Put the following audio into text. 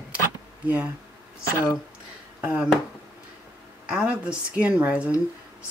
Yeah, so out of the skin resin,